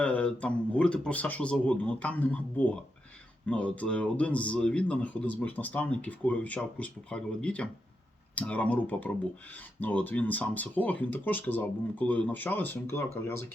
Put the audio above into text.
Там говорити про все, що завгодно, але там нема Бога. Ну, от, один з відданих, один з моїх наставників, кого я вивчав курс по Бхагавад-гіті, Рамарупа Прабу. Ну, от, він сам психолог, він також сказав, бо ми коли навчалися, він казав, каже, я.